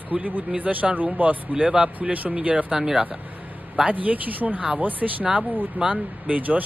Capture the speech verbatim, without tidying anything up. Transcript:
باسکولی بود، می‌ذاشتن رو اون باسکوله و پولش رو می‌گرفتن می‌رفتن. بعد یکیشون حواسش نبود، من به جاش.